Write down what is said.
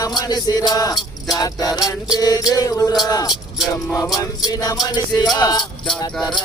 మనిషిరా, doctor అంటే దేవురా, బ్రహ్మ వంపిన మనిషిరా doctor.